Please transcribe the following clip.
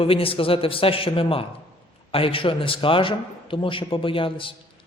Повинні сказати все, що ми мали. А якщо не скажемо, тому що побоялися,